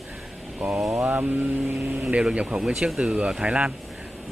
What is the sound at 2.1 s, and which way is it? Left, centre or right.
Speech, right.